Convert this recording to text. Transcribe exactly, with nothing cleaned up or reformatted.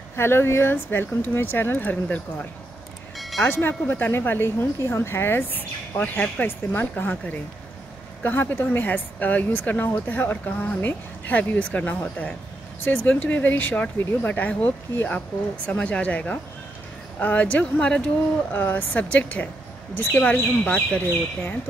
Hello viewers, welcome to my channel Harvinder Kaur. आज मैं आपको बताने वाली हूँ कि हम हैज़ और हैव का इस्तेमाल कहाँ करें, कहाँ पे तो हमें हैज़ यूज़ करना होता है और कहाँ हमें have use करना होता है। So it's going to be very short video, but I hope कि आपको समझ आ जाएगा। uh, जब हमारा जो सब्जेक्ट है जिसके बारे में हम बात कर रहे होते हैं। तो।